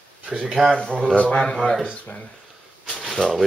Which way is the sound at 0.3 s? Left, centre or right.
Right.